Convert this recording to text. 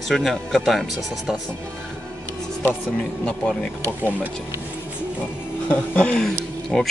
Сегодня катаемся со Стасом. Со Стасами напарник по комнате. В